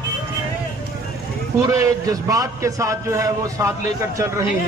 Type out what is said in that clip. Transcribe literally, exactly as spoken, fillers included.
पूरे जज्बात के साथ जो है वो साथ लेकर चल रहे हैं।